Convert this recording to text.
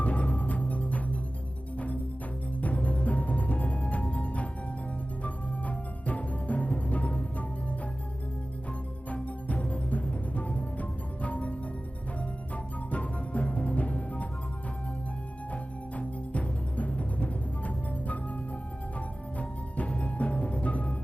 (no speech)